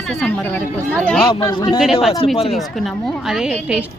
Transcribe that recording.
Summer వరకు వస్తాయి. ఇక్కడే పచ్చిమిర్చి తీసుకున్నాము, అదే టేస్ట్.